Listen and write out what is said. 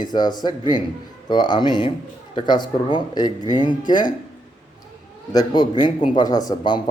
নিচে আছে গ্রিন। তো আমি একটা কাজ করব, এই গ্রিনকে দেখব গ্রিন কোন পাশে আছে, বাম।